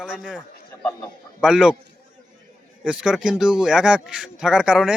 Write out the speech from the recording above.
বাল্যক score কিন্তু 1-1 থাকার কারণে।